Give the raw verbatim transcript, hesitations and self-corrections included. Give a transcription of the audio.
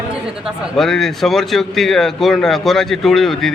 बरं, समोरची व्यक्ती अ, कोण, कोणाची टोळी होती?